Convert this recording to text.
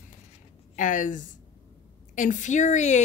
As infuriating.